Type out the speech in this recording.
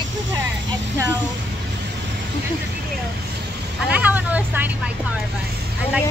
With her, and so here's the video. And I have another sign in my car, but I like.